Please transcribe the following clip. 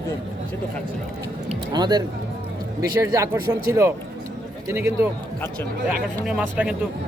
সে তো খাচ্ছে না। আমাদের বিশেষ যে আকর্ষণ ছিল, তিনি কিন্তু খাচ্ছে না। এই আকর্ষণীয় মাছটা কিন্তু।